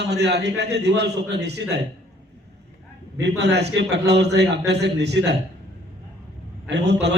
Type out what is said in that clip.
मध्ये अनेकांचे दिवा स्वप्न निश्चित आहे. मी पण राजकीय पटलावरचा एक अभ्यासक निश्चित आहे आणि म्हणून परवा.